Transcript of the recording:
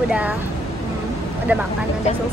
Udah makan, udah selesai.